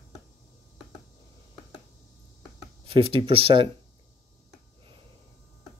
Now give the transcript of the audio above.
50%.